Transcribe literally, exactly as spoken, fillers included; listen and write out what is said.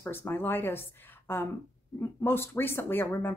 Myelitis. Um, most recently, I remember